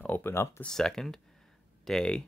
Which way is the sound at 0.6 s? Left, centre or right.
Centre.